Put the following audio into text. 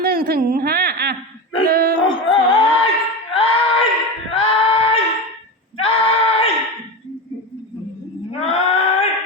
1 ถึง 5อ่ะหนึ่งสอง เอ้ยเอ้ยเอ้ย เอ้ย